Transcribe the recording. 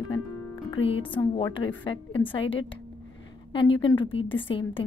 You can create some water effect inside it, and you can repeat the same thing.